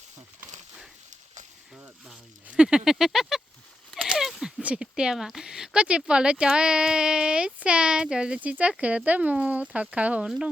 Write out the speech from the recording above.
Tsis tiag mas, koj tsis pom lawv cov ib txhia cov tsis txawj khwv twb mus thov khawv hauv nroog.